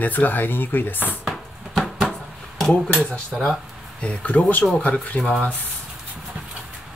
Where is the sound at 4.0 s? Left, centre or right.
Left.